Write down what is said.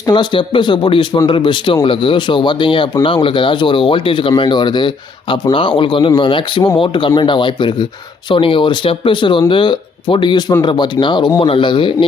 நல்லா ஸ்டெப்லைசர் போட்டு யூஸ் பண்ணுறது பெஸ்ட்டு உங்களுக்கு. ஸோ பார்த்தீங்க அப்படின்னா உங்களுக்கு ஏதாச்சும் ஒரு வோல்டேஜ் கம்ப்ளைண்ட் வருது அப்படின்னா உங்களுக்கு வந்து maximum motor complaint ஆக வாய்ப்பு இருக்குது. ஸோ நீங்கள் ஒரு ஸ்டெப்லைசர் வந்து போட்டு யூஸ் பண்ணுற பார்த்தீங்கன்னா ரொம்ப நல்லது.